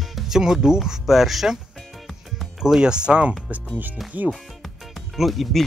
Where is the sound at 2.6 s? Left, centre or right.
Centre.